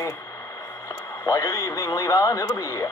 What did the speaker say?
Why, good evening, Levon. It'll be